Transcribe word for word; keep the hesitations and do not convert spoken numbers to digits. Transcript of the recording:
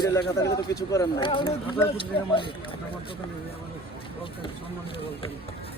লেখা থাকলে তো কিছু করার নাই। হাজার কোটি টাকা মালিক, আপনি আমার দোকানে গিয়ে আমার বলতেন, সম্মান দিয়ে বলতেন।